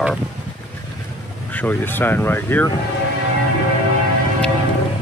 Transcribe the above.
Show you a sign right here.